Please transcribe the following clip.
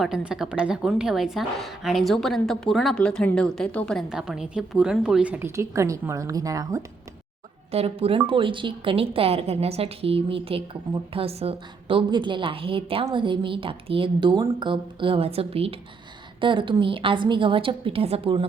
कॉटनचा कपडा झाकून ठेवायचा आणि जोपर्यंत पुरण आपलं थंड होतं आहे तोपर्यंत आपण इथे पुरणपोळीसाठीची कणिक मळून घेणार आहोत. तर पुरणपोळीची कणिक तयार करण्यासाठी मी इथे एक मोठं असं टोप घेतलेलं आहे. त्यामध्ये मी टाकते 2 कप गव्हाचं पीठ. तर तुम्ही आज मी गव्हाच्या पिठाचा पूर्ण